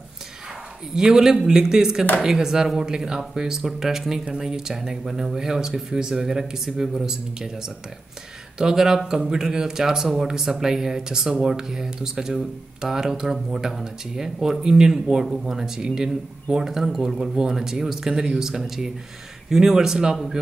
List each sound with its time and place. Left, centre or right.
0.9 s speech: centre